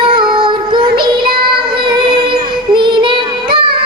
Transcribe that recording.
ഓർക്കുമിലാഹ് നിനക്കാ.